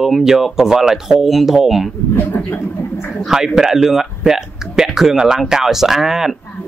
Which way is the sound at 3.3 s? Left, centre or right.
Centre.